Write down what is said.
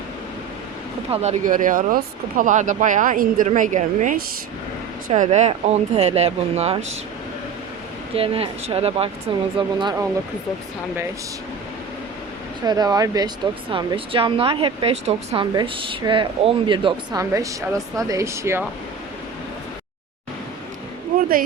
Kupaları görüyoruz. Kupalar da bayağı indirime girmiş. Şöyle 10 TL bunlar. Gene şöyle baktığımızda bunlar 19.95. Şöyle var 5.95. Camlar hep 5.95 ve 11.95 arasında değişiyor. Burada.